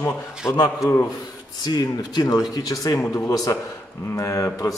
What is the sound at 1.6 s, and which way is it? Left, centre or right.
Speech, left.